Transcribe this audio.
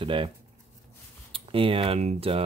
Today. And